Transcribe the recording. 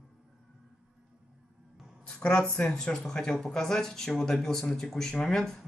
Вкратце все, что хотел показать, чего добился на текущий момент.